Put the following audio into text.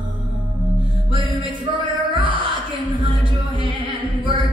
Well, you may throw your rock and hide your hand. Work.